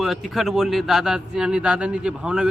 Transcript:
तिखट बोलले दादा आणि दादांनी जे भावना.